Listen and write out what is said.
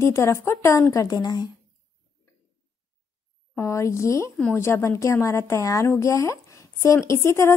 तरफ को टर्न कर देना है और ये मोजा बनके हमारा तैयार हो गया है। सेम इसी तरह।